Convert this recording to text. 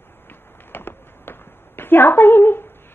小伯爷呢？